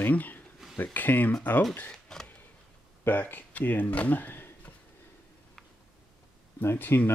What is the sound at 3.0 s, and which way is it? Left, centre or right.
Speech, left.